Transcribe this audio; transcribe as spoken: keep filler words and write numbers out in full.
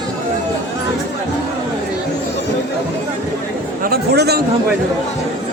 आता पुढे जाऊन थांबायचं.